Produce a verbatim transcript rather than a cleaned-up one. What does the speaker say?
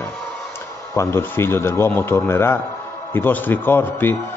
Quando il Figlio dell'uomo tornerà, i vostri corpi